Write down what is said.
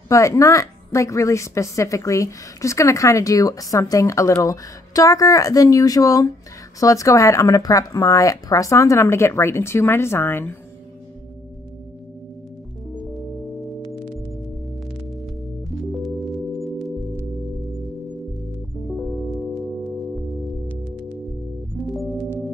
But not like really specifically. Just gonna kind of do something a little darker than usual. So let's go ahead. I'm gonna prep my press-ons and I'm gonna get right into my design.